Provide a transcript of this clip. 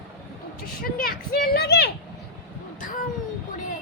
তোর সঙ্গে অ্যাক্সিডেন্ট লাগে কোথাও করে।